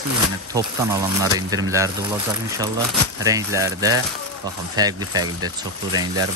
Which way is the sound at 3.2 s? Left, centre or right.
Centre.